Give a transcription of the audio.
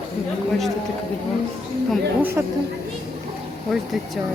Бачите, таких два. Там кушати. Ось дитя.